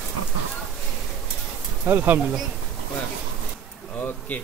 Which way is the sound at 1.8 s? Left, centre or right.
Right.